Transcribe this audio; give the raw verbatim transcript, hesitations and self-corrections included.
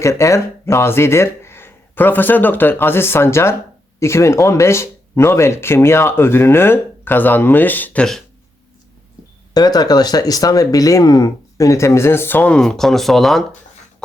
Er Razi'dir. Profesör Doktor Aziz Sancar iki bin on beş Nobel Kimya Ödülünü kazanmıştır. Evet arkadaşlar, İslam ve Bilim ünitemizin son konusu olan